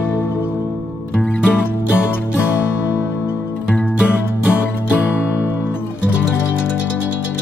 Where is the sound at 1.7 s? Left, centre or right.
Left.